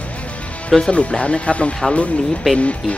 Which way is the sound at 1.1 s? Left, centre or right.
Left.